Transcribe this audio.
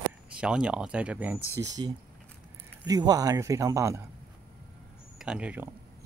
小鸟在这边栖息，绿化还是非常棒的。看这种。